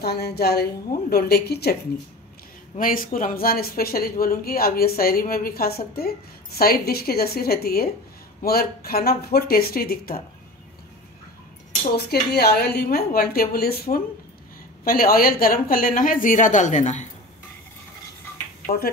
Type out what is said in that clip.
बताने जा रही हूँ डोंडे की चटनी। मैं इसको रमज़ान स्पेशली बोलूँगी। आप ये सहरी में भी खा सकते हैं, साइड डिश के जैसी रहती है, मगर खाना बहुत टेस्टी दिखता। तो उसके लिए ऑयल ही में 1 टेबल स्पून पहले ऑयल गरम कर लेना है, ज़ीरा डाल देना है। 1/4।